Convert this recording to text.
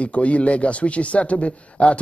Ikoyi, Lagos, which is said to be